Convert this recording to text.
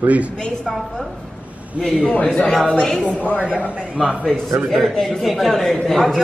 Please. Based off of? Yeah. Based on how I look. Face or everything? My face. Everything. Everything. You can't count everything.